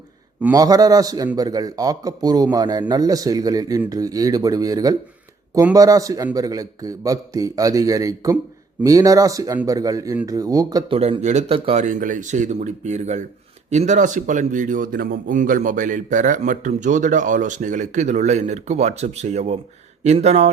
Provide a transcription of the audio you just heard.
மகர ராசி அன்பர்கள் ஆக்கப்பூர்வமான நல்ல செயல்களில் இன்று ஈடுபடுவீர்கள். கும்பராசி அன்பர்களுக்கு பக்தி அதிகரிக்கும். மீனராசி அன்பர்கள் இன்று ஊக்கத்துடன் எடுத்த காரியங்களை செய்து முடிப்பீர்கள். இந்த ராசி பலன் வீடியோ தினமும் உங்கள் மொபைலில் பெற மற்றும் ஜோதிட ஆலோசனைகளுக்கு இதில் உள்ள எண்ணிற்கு வாட்ஸ்அப் செய்யவும். இந்த நாள்.